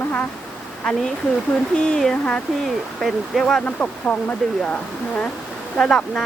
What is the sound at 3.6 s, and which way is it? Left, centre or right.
Speech, centre.